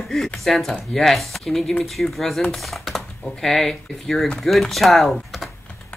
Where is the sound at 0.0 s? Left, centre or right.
Centre.